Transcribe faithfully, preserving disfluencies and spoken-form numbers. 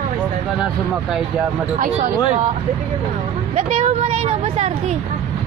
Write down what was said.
Huwag ka na sumakay dyan, madudulas. Ay, sorry po. Ba't di mo muna inubos, Artie?